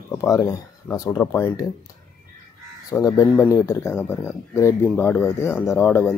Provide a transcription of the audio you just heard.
இப்போ பாருங்கள், நான் சொல்கிற பாயிண்ட்டு. ஸோ அங்கே பெண்ட் பண்ணி விட்டுருக்காங்க பாருங்கள். Great beam rod வருது. அந்த ராடை வந்து.